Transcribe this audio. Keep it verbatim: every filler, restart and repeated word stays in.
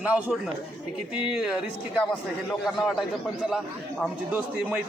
नाव सोडणं हे किती रिस्की काम असतं हे लोकांना वाटायचं, पण चला, आमची दोस्ती मैत्री.